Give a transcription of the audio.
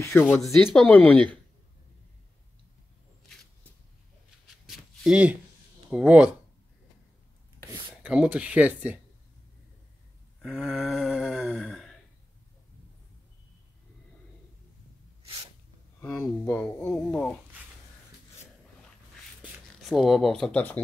Еще вот здесь, по-моему, у них. И вот. Кому-то счастье. Абау, абау. Слово абау татарское.